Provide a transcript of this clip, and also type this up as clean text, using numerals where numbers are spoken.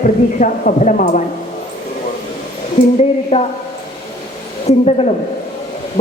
പ്രതീക്ഷ സഫലമാവാൻ ചിന്തയിലിട്ട ചിന്തകളും.